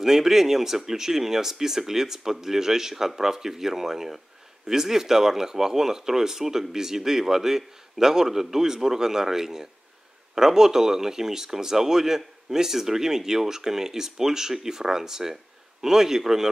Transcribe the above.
В ноябре немцы включили меня в список лиц, подлежащих отправке в Германию. Везли в товарных вагонах трое суток без еды и воды до города Дуйсбурга на Рейне. Работала на химическом заводе вместе с другими девушками из Польши и Франции. Многие, кроме